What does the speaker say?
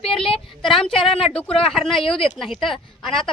पेरले तर आमच्या रानात डुकरं हरणं येऊ देत नाहीत आणि आता.